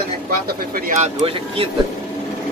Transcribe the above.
Né? Quarta foi feriado, hoje é quinta.